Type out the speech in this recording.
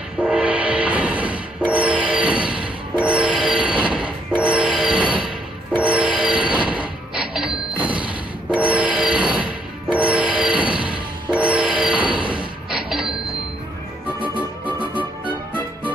(no speech)